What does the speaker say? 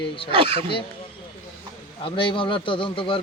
এই সড়ক থেকে। আমরা এই মামলার তদন্তভার।